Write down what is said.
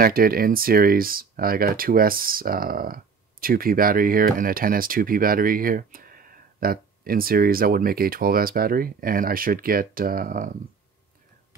Connected in series. I got a 2S 2P battery here and a 10S 2P battery here. That in series, that would make a 12S battery, and I should get